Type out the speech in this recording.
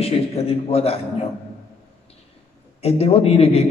Ricerca del guadagno. E devo dire che